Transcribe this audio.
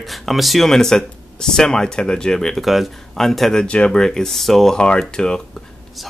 I'm assuming it's a semi-tethered jailbreak because untethered jailbreak is so hard to